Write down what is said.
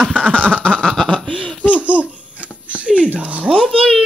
Ida.